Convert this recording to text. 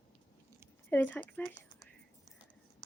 Evet arkadaşlar.